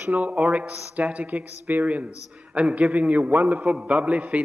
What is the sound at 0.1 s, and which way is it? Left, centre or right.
A man's voice, right.